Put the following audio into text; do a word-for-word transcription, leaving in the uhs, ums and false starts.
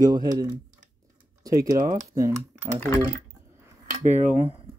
Go ahead and take it off, then our whole barrel.